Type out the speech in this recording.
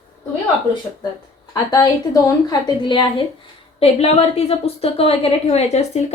तुम्ही वापरू शकतात. आता इथे दोन खाते दिले आहेत. टेबलावरती जर पुस्तकं वगैरे ठेवायचे असतील.